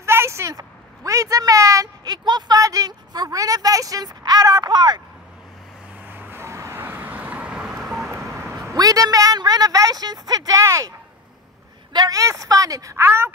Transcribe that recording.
Renovations. We demand equal funding for renovations at our park. We demand renovations today. There is funding. I don't